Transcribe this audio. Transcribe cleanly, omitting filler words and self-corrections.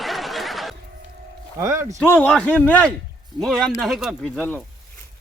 હવે અડશે. તું વાસી મેલ, હું એમ નહીં કોઈ પીધેલો.